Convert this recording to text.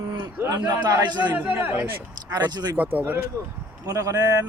নিম্ন তো 250 যাইব। 250। 250 যাইব। কত ওভারে? মনে করেন।